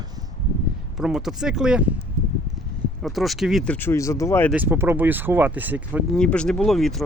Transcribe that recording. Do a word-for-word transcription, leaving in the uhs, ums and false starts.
Про мотоцикли. От трошки вітер, чую, задуває, десь попробую сховатися. Як ніби ж не було вітру.